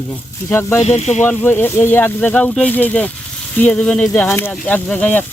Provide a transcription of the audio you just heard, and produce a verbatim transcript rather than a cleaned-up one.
কৃষক ভাইদেরকে বলবো, এই এক জায়গা উঠেই যে যে পেয়ে দেবেন, এই যে এখানে এক- এক জায়গায় এক।